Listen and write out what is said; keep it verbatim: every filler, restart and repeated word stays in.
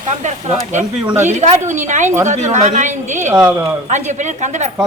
One P ఉండదు. నీది కాదు, నీ నాయింది కాదు, వన్ పి నా ఉండదు. నాయింది ఆ, అని చెప్పి నేను కంద.